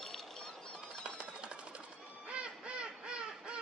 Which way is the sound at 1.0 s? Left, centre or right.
Centre.